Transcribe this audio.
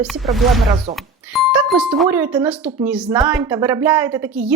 Всі проблеми разом. Так ви створюєте наступність знань та виробляєте такий.